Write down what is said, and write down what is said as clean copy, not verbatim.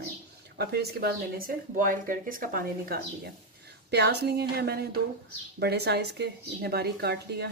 और फिर इसके बाद मैंने इसे बॉयल करके इसका पानी निकाल लिया। प्याज लिए हैं मैंने 2 बड़े साइज़ के, इन्हें बारीक काट लिया।